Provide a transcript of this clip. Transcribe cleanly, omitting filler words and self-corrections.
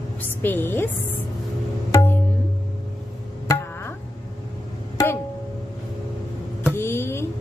Space dhin dha dhin. Ghi.